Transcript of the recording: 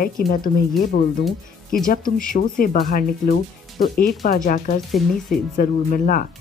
कि मैं तुम्हें ये बोल दूं कि जब तुम शो से बाहर निकलो तो एक बार जाकर सिम्मी से जरूर मिलना।